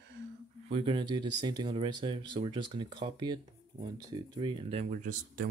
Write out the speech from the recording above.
We're going to do the same thing on the right side, so we're just going to copy it, 1, 2, 3, and then